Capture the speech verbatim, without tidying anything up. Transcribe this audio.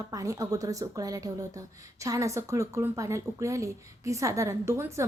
पाणी अगोदरच उकळायला ठेवलं होतं. छान असं खळखळून पाण्याला उकळी आली की साधारण दोन चमचे.